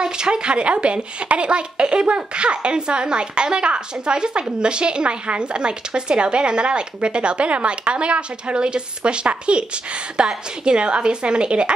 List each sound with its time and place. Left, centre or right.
0.0 s a woman's voice: right